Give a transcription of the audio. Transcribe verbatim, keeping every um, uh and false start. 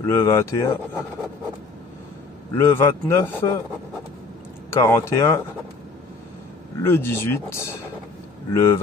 Le vingt et un, le vingt-neuf, quarante et un, le dix-huit, le